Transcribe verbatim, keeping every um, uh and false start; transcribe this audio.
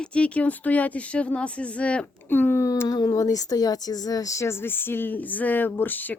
Ті, які он стоять ще в нас із м, вон вони стоять із ще з весіль, з борщика.